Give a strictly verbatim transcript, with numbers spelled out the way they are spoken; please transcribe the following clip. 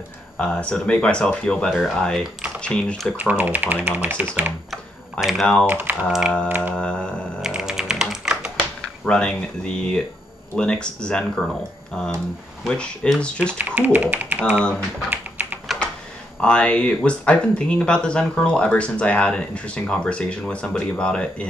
Uh, so to make myself feel better, I changed the kernel running on my system. I am now uh, running the Linux Zen kernel, um, which is just cool. Um, I was I've been thinking about the Zen kernel ever since I had an interesting conversation with somebody about it.